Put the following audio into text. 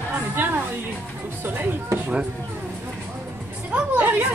On est bien là, au soleil. Ouais. C'est pas.